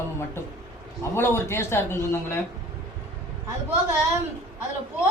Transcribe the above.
மட்டும் அவ்வளோ ஒரு டேஸ்ட்டாக இருக்குன்னு சொன்னாங்களே. அது போக அதில்.